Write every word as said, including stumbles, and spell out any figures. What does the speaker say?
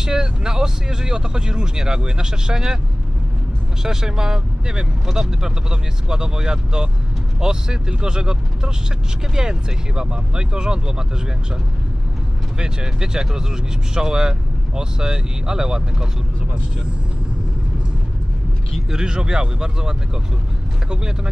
Na osy, jeżeli o to chodzi, różnie reaguje. Na szerszenie, na szerszeń ma, nie wiem, podobny prawdopodobnie składowo jad do osy, tylko że go troszeczkę więcej chyba mam. No i to żądło ma też większe. Wiecie, wiecie jak rozróżnić pszczołę, osę i... Ale ładny kocur, zobaczcie. Taki ryżo-biały, bardzo ładny kocur. Tak ogólnie to